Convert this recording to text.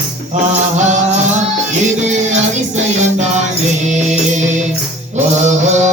ஆஹா, இது அதிசயம்தானே. ஓஹோ.